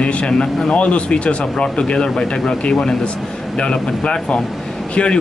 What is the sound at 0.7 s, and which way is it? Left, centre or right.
Speech, left.